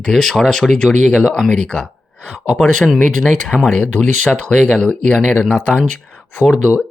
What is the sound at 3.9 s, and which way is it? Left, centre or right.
Speech, left.